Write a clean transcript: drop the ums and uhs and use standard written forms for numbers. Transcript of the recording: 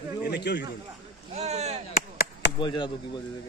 এনে কেউ হিরো না। কি বলছে দাদু, কি বলছে?